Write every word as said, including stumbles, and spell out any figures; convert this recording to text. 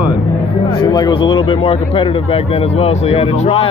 Seemed like it was a little bit more competitive back then as well, so you had to try.